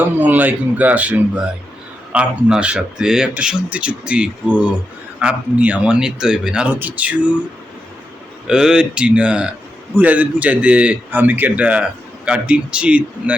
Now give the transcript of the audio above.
আসসালামু আলাইকুম কাশেম ভাই, আপনার সাথে একটা শান্তি চুক্তি হইব, আপনি আমার নিতে হইবেন। আরো কিছু? এই টিনা, বুঝাই দে, বুঝাই দে আমি কেটা কাটিং চিত না।